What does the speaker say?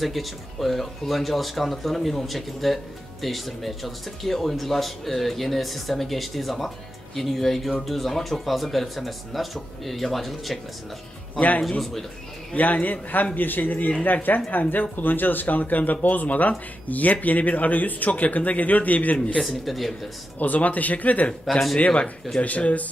Geçip kullanıcı alışkanlıklarını minimum şekilde değiştirmeye çalıştık ki oyuncular yeni sisteme geçtiği zaman, yeni UI'yi gördüğü zaman çok fazla garipsemesinler, çok yabancılık çekmesinler. Ana amacımız buydu. Yani hem bir şeyleri yenilerken hem de kullanıcı alışkanlıklarını da bozmadan yepyeni bir arayüz çok yakında geliyor diyebilir miyiz? Kesinlikle diyebiliriz. O zaman teşekkür ederim. Kendine iyi Ben teşekkür bak. ederim. Görüşmek üzere. Görüşürüz.